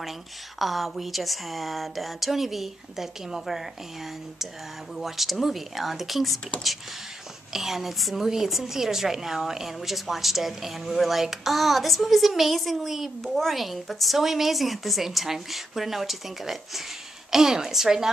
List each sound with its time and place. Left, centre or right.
0.6 s a woman's voice: centre
7.5 s a woman's voice: centre